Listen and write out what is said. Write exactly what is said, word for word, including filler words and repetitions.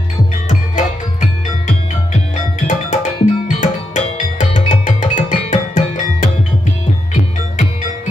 (no speech)